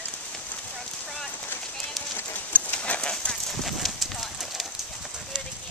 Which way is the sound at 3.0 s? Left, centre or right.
Centre.